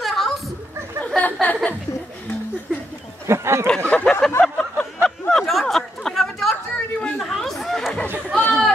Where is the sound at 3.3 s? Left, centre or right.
Right.